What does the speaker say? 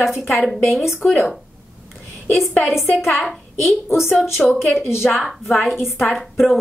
Para ficar bem escurão. Espere secar e o seu choker já vai estar pronto.